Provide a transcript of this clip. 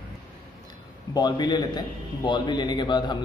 Ball भी ले लेते हैं। बॉल भी लेने के बाद हम